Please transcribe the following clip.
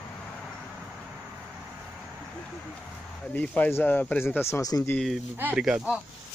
Ali faz a apresentação assim de obrigado. Ó.